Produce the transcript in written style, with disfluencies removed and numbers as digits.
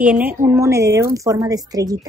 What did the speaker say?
Tiene un monedero en forma de estrellita.